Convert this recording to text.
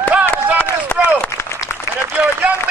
God is on his throne. And if you're a young